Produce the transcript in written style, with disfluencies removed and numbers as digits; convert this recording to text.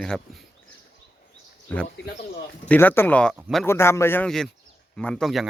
นะครับ นะครับ ติดแล้วต้องรอ ติดแล้วต้องหล่อเหมือนคนทำเลยใช่ไหมลุงชินมันต้องอย่าง